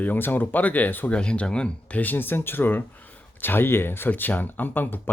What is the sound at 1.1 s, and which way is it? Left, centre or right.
Speech, centre.